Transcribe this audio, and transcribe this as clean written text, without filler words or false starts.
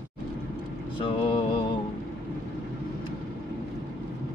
So,